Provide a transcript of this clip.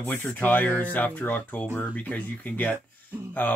Winter tires after October because you can get